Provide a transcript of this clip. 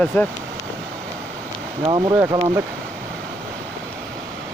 Maalesef yağmura yakalandık.